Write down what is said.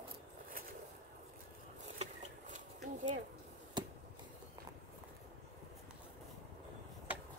Me too.